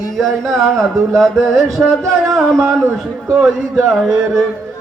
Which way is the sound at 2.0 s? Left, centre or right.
Right.